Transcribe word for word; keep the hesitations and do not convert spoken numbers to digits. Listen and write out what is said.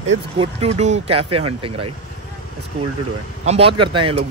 It's good to do cafe hunting, right? It's cool to do it. हम बहुत करते हैं ये लोग।